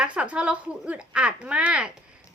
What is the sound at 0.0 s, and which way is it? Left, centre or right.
A child's voice, centre.